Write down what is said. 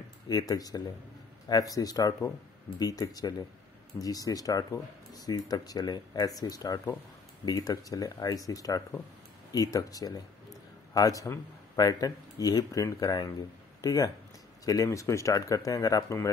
ए तक चले, एफ से स्टार्ट हो बी तक चले, जी से स्टार्ट हो सी तक चले, एच से स्टार्ट हो डी तक चले, आई से स्टार्ट हो ई तक चले। आज हम पैटर्न यही प्रिंट कराएंगे, ठीक है। चलिए हम इसको स्टार्ट करते हैं। अगर आप लोग मेरा